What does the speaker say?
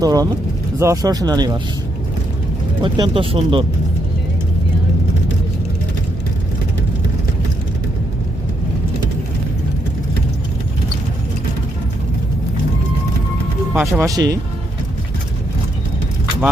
তোরণ যশোর সেনানিবাস, অত্যন্ত সুন্দর। পাশাপাশি।